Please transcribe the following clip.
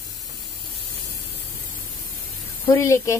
ಹುರಿಲಿಕ್ಕೆ.